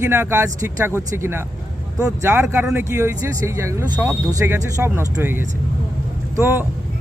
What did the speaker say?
কিনা কাজ ঠিকঠাক হচ্ছে কিনা। তো যার কারণে কি হয়েছে, সেই জায়গাগুলো সব ধসে গেছে, সব নষ্ট হয়ে গেছে। তো।